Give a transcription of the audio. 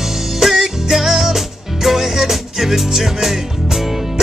Break down, go ahead and give it to me.